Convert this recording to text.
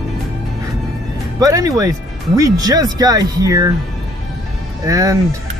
But anyways, we just got here and